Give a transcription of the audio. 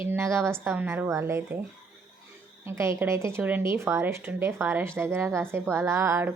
చిన్నగా వస్తూ ఉన్నారు వాళ్ళైతే. ఇంకా ఇక్కడైతే చూడండి ఫారెస్ట్ ఉంటే ఫారెస్ట్ దగ్గర కాసేపు అలా.